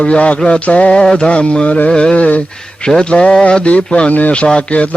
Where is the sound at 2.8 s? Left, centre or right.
Left.